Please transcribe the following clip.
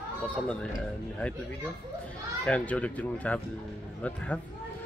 وصلنا لنهاية الفيديو، كانت جولة كتير ممتعة بالمتحف.